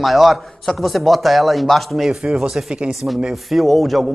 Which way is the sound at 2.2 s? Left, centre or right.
Centre.